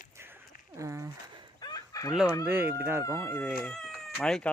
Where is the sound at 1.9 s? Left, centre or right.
Left.